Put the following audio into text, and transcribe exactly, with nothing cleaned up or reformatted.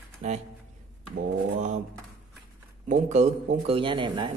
Đây, bộ bốn cử, bốn cử nha anh em. Đấy.